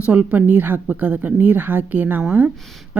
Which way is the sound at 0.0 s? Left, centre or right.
Centre.